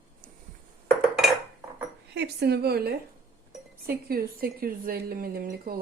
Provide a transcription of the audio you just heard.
Hepsini böyle 800-850 milimlik olan.